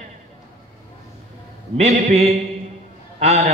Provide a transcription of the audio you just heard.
Mimpi ada.